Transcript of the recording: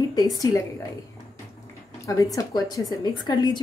Tasty लगेगा ये। अब इन सबको अच्छे से मिक्स कर लीजिए।